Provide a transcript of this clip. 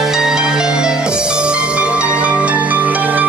(no speech)